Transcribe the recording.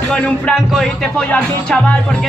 Con un franco y te follo aquí, chaval, porque